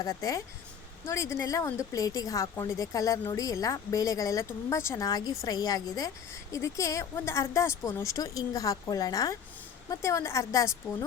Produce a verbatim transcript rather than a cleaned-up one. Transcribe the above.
ಆಗತ್ತೆ. ನೋಡಿ, ಇದನ್ನೆಲ್ಲ ಒಂದು ಪ್ಲೇಟಿಗೆ ಹಾಕ್ಕೊಂಡಿದ್ದೆ. ಕಲರ್ ನೋಡಿ, ಎಲ್ಲ ಬೇಳೆಗಳೆಲ್ಲ ತುಂಬ ಚೆನ್ನಾಗಿ ಫ್ರೈ ಆಗಿದೆ. ಇದಕ್ಕೆ ಒಂದು ಅರ್ಧ ಸ್ಪೂನಷ್ಟು ಹಿಂಗೆ ಹಾಕ್ಕೊಳ್ಳೋಣ, ಮತ್ತು ಒಂದು ಅರ್ಧ ಸ್ಪೂನು.